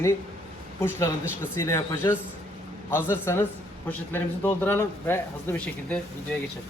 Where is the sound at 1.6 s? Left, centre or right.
Centre.